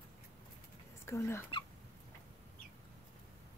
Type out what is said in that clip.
Let's go now.